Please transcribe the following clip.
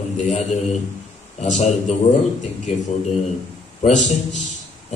From the other side of the world. Thank you for the presence.